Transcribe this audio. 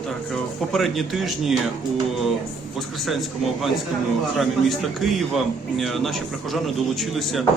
Так, в попередні тижні у Воскресенському афганському храмі міста Києва наші прихожани долучилися.